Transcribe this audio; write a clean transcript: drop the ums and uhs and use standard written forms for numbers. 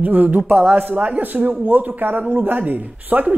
do palácio lá e assumiu um outro cara no lugar dele. Só que no